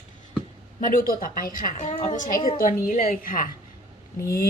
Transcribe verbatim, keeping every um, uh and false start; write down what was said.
มาดูตัวต่อไปค่ะออฟจะใช้คือตัวนี้เลยค่ะ นี่